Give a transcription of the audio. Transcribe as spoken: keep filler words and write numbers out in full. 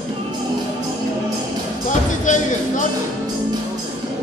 სტარტი წეიღე, სტარტი.